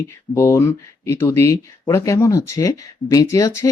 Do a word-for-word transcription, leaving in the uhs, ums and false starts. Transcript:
বোন, ইতুদি, ওরা কেমন আছে? বেঁচে আছে?